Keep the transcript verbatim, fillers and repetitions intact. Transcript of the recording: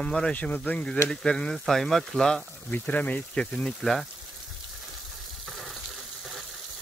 Maraş'ımızın güzelliklerini saymakla bitiremeyiz kesinlikle.